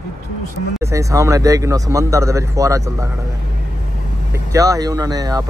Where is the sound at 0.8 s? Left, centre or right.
Centre.